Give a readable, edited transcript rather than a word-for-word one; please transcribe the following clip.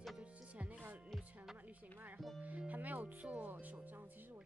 就之前那个旅程嘛，旅行嘛，然后还没有做手账。其实我。